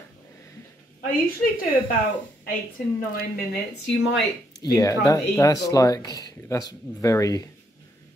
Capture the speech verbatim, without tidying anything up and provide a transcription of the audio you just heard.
I usually do about eight to nine minutes. You might think I'm Yeah, that that's evil. like, that's very.